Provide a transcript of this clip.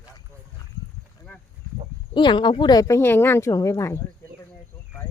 อีหยังเอาผู้ใดไปแหงงานช่วงบ่ายๆ